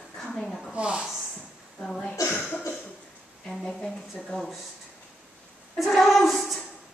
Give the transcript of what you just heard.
Coming across the lake. And they think it's a ghost. It's a ghost!